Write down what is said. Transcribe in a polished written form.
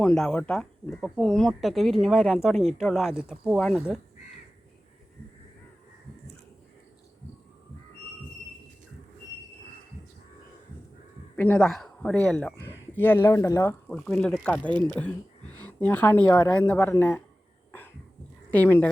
ഉണ്ടാവും കേട്ടോ. ഇതിപ്പോൾ പൂ മുട്ടൊക്കെ വിരിഞ്ഞ് വരാൻ തുടങ്ങിയിട്ടുള്ളൂ. ആദ്യത്തെ പൂവാണിത്. പിന്നെ ഇതാ ഒരു യെല്ലോ. ഈ യെല്ലോ ഉണ്ടല്ലോ, ഉൾക്കുവിന്റെ ഒരു കഥയുണ്ട്. ഞാൻ ഹണിയോര എന്ന് പറഞ്ഞ ടീമിന്റെ.